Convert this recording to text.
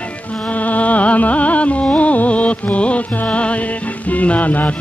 浜の音さえ今。